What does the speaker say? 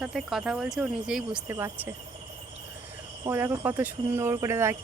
সাথে কথা বলছে, ও নিজেই বুঝতে পারছে। ও দেখো কত সুন্দর করে।